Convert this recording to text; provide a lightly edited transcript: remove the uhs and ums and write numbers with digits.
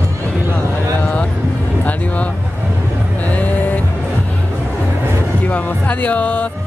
Adiós. Ánimo. Aquí vamos. Adiós.